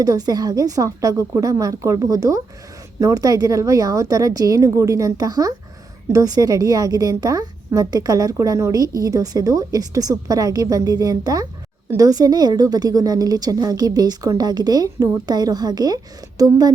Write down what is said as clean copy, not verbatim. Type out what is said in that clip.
ದೋಸೆ ಹಾಗೆ ಸಾಫ್ಟಾಗೂ ಕೂಡ ಮಾಡ್ಕೊಳ್ಬಹುದು. ನೋಡ್ತಾ ಇದ್ದೀರಲ್ವ ಯಾವ ಥರ ಜೇನುಗೂಡಿನಂತಹ ದೋಸೆ ರೆಡಿ ಆಗಿದೆ ಅಂತ. ಮತ್ತು ಕಲರ್ ಕೂಡ ನೋಡಿ ಈ ದೋಸೆದು ಎಷ್ಟು ಸೂಪರಾಗಿ ಬಂದಿದೆ ಅಂತ. ದೋಸೆನ ಎರಡೂ ಬದಿಗೂ ನಾನಿಲ್ಲಿ ಚೆನ್ನಾಗಿ ಬೇಯಿಸ್ಕೊಂಡಾಗಿದೆ. ನೋಡ್ತಾ ಇರೋ ಹಾಗೆ ತುಂಬಾ.